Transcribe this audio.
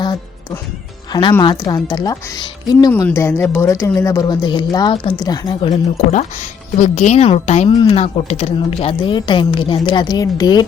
ಹಣ ಮಾತ್ರ ಅಂತಲ್ಲ, ಇನ್ನು ಮುಂದೆ ಅಂದರೆ ಬರೋ ತಿಂಗಳಿಂದ ಬರುವಂಥ ಎಲ್ಲ ಕಂತಿನ ಹಣಗಳನ್ನು ಕೂಡ ಇವಾಗೇನು ಅವರು ಟೈಮ್ನ ಕೊಟ್ಟಿದ್ದಾರೆ ನೋಡಿ, ಅದೇ ಟೈಮ್ಗೆ, ಅಂದರೆ ಅದೇ ಡೇಟ್.